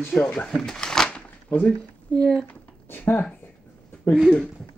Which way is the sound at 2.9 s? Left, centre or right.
Left.